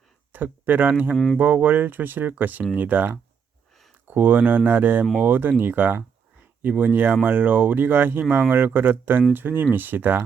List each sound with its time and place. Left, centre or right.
0.3 s speech: right
1.1 s speech: centre
1.4 s speech: right